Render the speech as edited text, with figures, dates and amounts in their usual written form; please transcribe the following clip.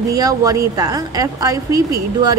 Dunia Wanita FIVB.